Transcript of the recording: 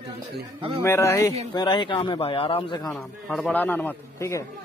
मेरा ही काम है भाई, आराम से खाना, हड़बड़ाना मत, ठीक है।